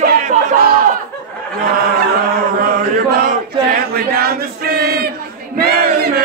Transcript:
Can't fuck off! Row, row, row your boat gently down the stream. Merrily,